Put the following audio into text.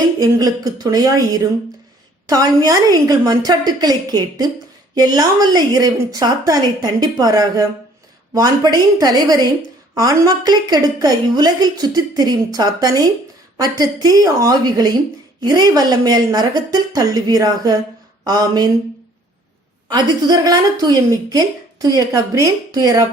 எங்களுக்கு துணையாயிரும். தாழ்மையான எங்கள் மன்றாட்டுக்களை கேட்டு எல்லாம் வல்ல இறைவன் சாத்தானை தண்டிப்பாராக. வான்படையின் தலைவரே, ஆன்மாக்களை கெடுக்க இவ்வுலகில் சுற்றித் திரியும் சாத்தானே மற்ற தீய ஆவிகளையும் இறை வல்லமையால் நரகத்தில் தள்ளுவீராக. ஆமேன். அதிதுதர்களான தூய மிக்கேல், தூய கப்ரியேல், தூய.